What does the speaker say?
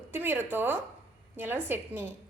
కొత్తిమీరతో నిలవ చట్నీ.